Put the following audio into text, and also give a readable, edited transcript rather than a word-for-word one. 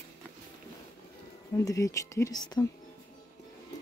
2400.